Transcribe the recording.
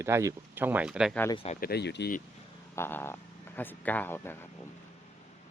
ได้อยู่ช่องใหม่จะได้ค่าเลขสายจะได้อยู่ที่59นะครับผม